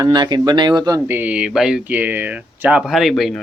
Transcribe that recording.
નાખીને બનાવ્યો હતો ને તે બાયું કે ચા ભારી બન્યો.